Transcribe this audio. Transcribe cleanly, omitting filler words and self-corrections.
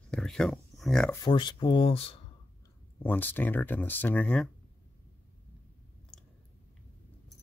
There we go. We got four spools, one standard in the center here.